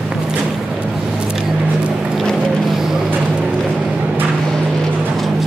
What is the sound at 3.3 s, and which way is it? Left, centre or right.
Vehicle, right.